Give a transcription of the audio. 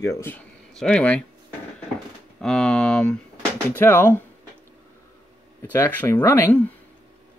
Goes. So anyway, you can tell it's actually running.